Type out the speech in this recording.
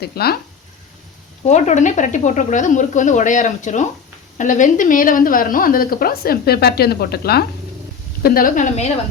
சேர்த்துக்கலாம். போட்ட உடனே பிரட்டி போட்டுறக்கூடாது, முறுக்கு வந்து உடைய ஆரம்பிச்சிரும். நல்லா வெந்து மேலே வந்து வரணும். அதுக்கப்புறம் பரட்டி வந்து போட்டுக்கலாம். இப்போ இந்த அளவுக்கு நல்லா மேலே.